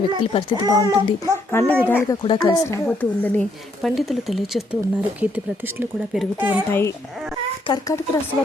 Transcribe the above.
వ్యక్తుల పరిస్థితి బాగుంటుంది. అన్ని విధాలుగా కూడా కలిసి రాబోతూ ఉందని పండితులు తెలియజేస్తూ ఉన్నారు. కీర్తి ప్రతిష్టలు కూడా పెరుగుతూ ఉంటాయి. కర్కాటక రాశి వారి.